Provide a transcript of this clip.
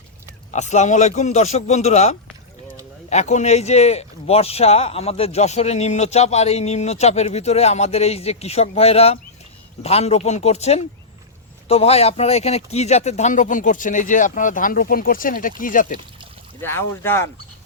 আসসালামু আলাইকুম দর্শক বন্ধুরা, এখন এই যে বর্ষা, আমাদের যশোরে নিম্নচাপ, আর এই নিম্নচাপের ভিতরে আমাদের এই যে কৃষক ভাইরা ধান রোপণ করছেন। তো ভাই, আপনারা এখানে কি জাতের ধান রোপণ করছেন? এই যে আপনারা ধান রোপণ করছেন, এটা কি জাতের? এটা আউশ ধান।